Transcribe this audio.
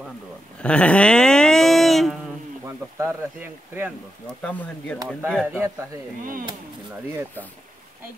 Cuando está recién criando. No estamos en dieta. Está de dieta, sí. En la dieta.